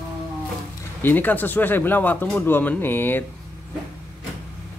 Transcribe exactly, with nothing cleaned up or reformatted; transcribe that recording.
Ini kan sesuai saya bilang waktumu dua menit.